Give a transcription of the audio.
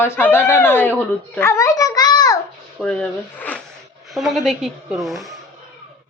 সাদাটা না এই হলুদটা? পড়ে যাবে। তোমাকে দেখি কি করবো।